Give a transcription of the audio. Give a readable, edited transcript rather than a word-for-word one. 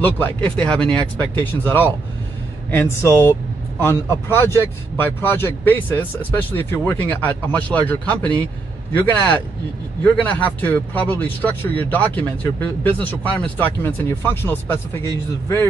Look like, if they have any expectations at all. And so on a project by project basis, especially if you're working at a much larger company, you're gonna have to probably structure your documents, your business requirements documents and your functional specifications very,